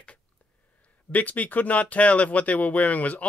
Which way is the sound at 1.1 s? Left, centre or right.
Left.